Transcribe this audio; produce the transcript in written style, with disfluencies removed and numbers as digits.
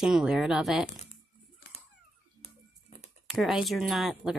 Weird of it. Her eyes are not. Look.